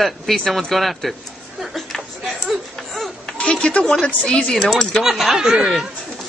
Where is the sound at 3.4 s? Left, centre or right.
Centre.